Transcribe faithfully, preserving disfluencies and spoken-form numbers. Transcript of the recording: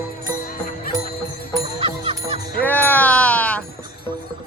Yeah.